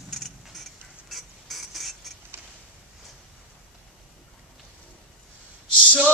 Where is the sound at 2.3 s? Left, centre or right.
Right.